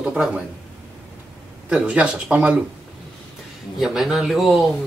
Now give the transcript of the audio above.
Το πράγμα είναι. Τέλος, γεια σας, πάμε αλλού. Για μένα λίγο.